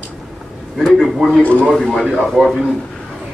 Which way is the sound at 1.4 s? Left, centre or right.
Left.